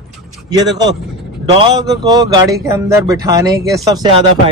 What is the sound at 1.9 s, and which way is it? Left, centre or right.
Speech, centre.